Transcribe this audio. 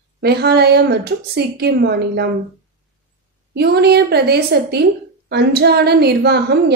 மேகாலயா மற்றும் சிக்கிம் மாநிலம். யூனியன் பிரதேசத்தின் அன்றாட நிர்வாகம்.